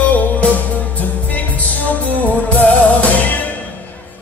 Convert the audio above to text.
Looking to fix your good loving.